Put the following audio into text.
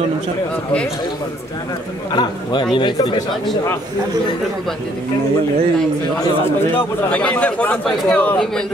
Okay. ಎಲ್ರಿಗೂ ಬಂದಿದ್ದಕ್ಕೆ.